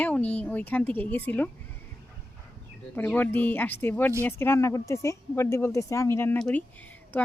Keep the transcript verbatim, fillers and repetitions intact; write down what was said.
উনি ওইখান থেকে গেছিল। পরে বর্দি আসছে, বর্দি আজকে রান্না করতেছে। বর্দি বলতেছে আমি রান্না করি। তো।